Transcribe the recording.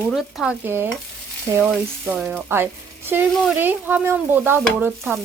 노릇하게 되어 있어요. 아니, 실물이 화면보다 노릇합니다.